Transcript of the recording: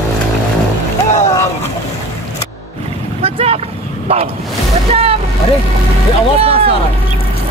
अरे ये आवाज कहाँ से आ रहा है?